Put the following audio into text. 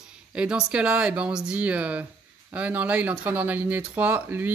Et dans ce cas-là, eh ben, on se dit, ah non, là, il est en train d'en aligner 3. Lui,